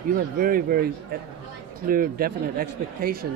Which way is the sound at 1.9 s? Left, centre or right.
Centre.